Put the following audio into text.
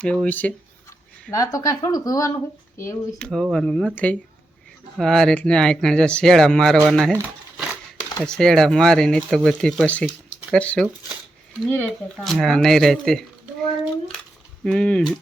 એવું છે. આ તો કાંઈ થોડું ધોવાનું હોય કે એવું છે? ધોવાનું નથી. આ રીતને આ કણ જો શેડા મારવાના છે, તો શેડા મારીને તો બધી પછી કરશું. નિરેતે કામ. હા, નહીં રહેતી.